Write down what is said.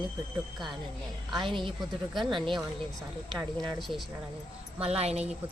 పెట్టుక్క అని అన్నాడు. ఆయన ఈ పొద్దుడుగా నన్ను ఏమనలేదు సార్, ఇట్లా అడిగినాడు చేసినాడు అని. మళ్ళీ ఆయన ఈ పొద్దు.